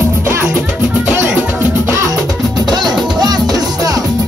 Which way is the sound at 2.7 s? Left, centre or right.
Right.